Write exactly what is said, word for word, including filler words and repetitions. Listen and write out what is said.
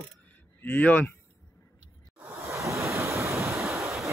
Iyon.